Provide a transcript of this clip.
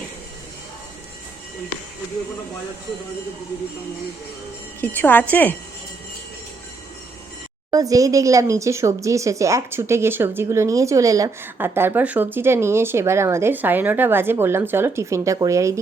কিছু আছে? তো যেই দেখলাম নিচে সবজি এসেছে, এক ছুটে গিয়ে সবজিগুলো নিয়ে চলে এলাম। আর তারপর সবজিটা নিয়ে এসে এবার আমাদের 9:30 বাজে, বললাম চলো টিফিনটা করি। আর।